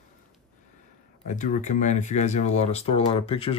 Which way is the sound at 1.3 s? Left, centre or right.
Left.